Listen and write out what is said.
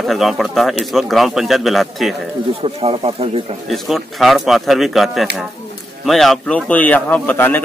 गांव पड़ता है। इस वक्त ग्राम पंचायत बेलहत्थी है, जिसको ठाड़ पाथर भी कहते हैं। इसको ठाड़ पाथर भी कहते हैं। मैं आप लोगों को यहाँ बताने का